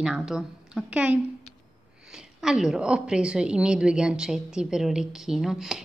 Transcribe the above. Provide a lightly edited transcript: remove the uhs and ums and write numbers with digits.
Ok? Allora, ho preso i miei due gancetti per orecchino.